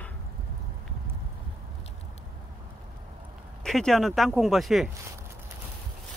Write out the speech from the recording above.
캐지 않은 땅콩밭이.